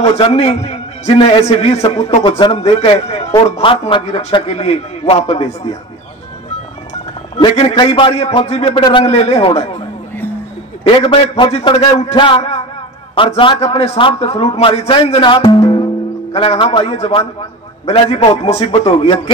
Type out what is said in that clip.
वो जननी जिन्हें ऐसे वीर सपूतों को जन्म देकर और भारत मां की रक्षा के लिए वहां पर भेज दिया। लेकिन कई बार ये फौजी भी बड़े रंग ले ले हो रहे। एक बार एक फौजी तड़के उठा और जाकर अपने साहब ते सलूट मारी, जय हिंद जनाब। कहला, हाँ भाई, ये जवान। बोला, जी बहुत मुसीबत होगी।